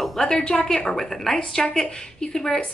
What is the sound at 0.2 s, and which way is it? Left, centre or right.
Speech, centre.